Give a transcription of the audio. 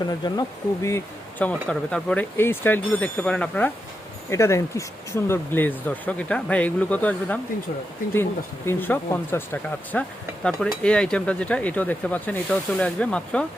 জন্য খুবই চমৎকার হবে। তারপরে এই স্টাইলগুলো দেখতে পারেন আপনারা। এটা দেখেন কি সুন্দর গ্লেজ দর্শক। এটা ভাই এগুলো কত আসবে দাম? 300 টাকা। 350 টাকা। আচ্ছা, তারপরে এই আইটেমটা যেটা, এটাও দেখতে পাচ্ছেন, এটাও চলে আসবে মাত্র।